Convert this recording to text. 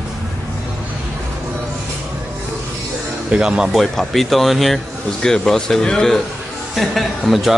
We got my boy Papito in here. What's good, bro? Say what's good. I'm gonna drive.